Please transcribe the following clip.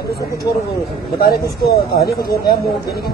उसको कुछ और बता रहे, कुछ को कहानी कुछ और नया मोड़ देने की।